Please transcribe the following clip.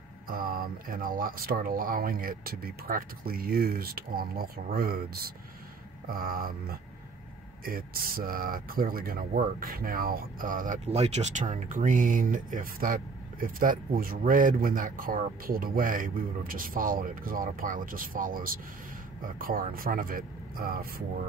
and start allowing it to be practically used on local roads, it's clearly going to work. Now, that light just turned green. If that was red when that car pulled away, we would have just followed it, because autopilot just follows a car in front of it for